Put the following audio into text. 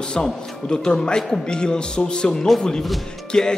O Dr. Michael Behe lançou seu novo livro, que é